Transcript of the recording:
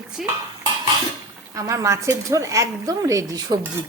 আমার মাছের ঝোল একদম রেডি সবজি।